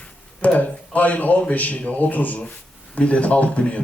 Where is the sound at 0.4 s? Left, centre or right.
Left.